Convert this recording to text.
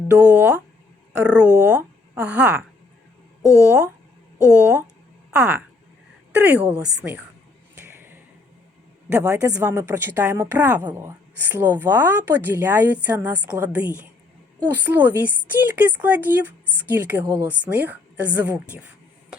До, ро, га. О, О, А. Три голосних. Давайте з вами прочитаємо правило. Слова поділяються на склади. У слові стільки складів, скільки голосних звуків.